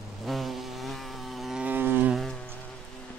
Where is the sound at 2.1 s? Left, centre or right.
Centre.